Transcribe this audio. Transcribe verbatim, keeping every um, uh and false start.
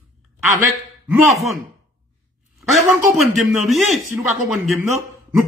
Avec Morvan. Parce que faut comprendre game nan bien, si nous pas comprendre game nan, nous.